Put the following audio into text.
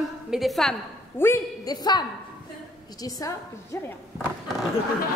Mais des femmes. Oui, des femmes. Je dis ça, je dis rien.